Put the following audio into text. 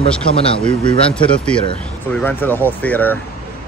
Coming out. We rented a theater. So we rented a whole theater.